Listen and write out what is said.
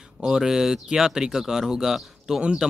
और क्या तरीक़ाकार होगा। तो उन।